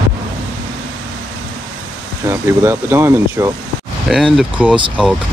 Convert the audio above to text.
Can't be without the diamond shop. And of course, Alkmaar.